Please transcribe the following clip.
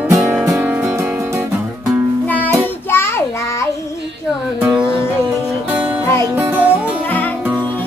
Nay trả lại cho người thành phố ngang.